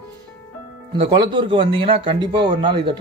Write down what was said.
இந்த கொளத்தூருக்கு வந்தீங்கன்னா கண்டிப்பாக ஒரு நாள் இதை